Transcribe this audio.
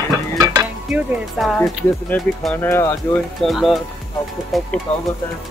Thank you साहब। जिस जिसने भी खाना है आ जाओ, इंशाल्लाह आपको सबको दावत है।